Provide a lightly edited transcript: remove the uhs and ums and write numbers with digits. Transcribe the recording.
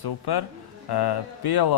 Super.